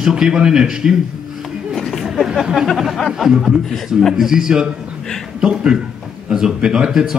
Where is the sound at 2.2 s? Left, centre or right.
Centre.